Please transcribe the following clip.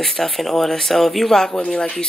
Stuff in order. So if you rock with me like you